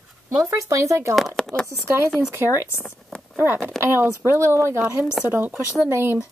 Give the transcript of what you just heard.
One of the first bunnies I got was this guy. His name's Carrots the Rabbit. I know I was really little when I got him, so don't question the name.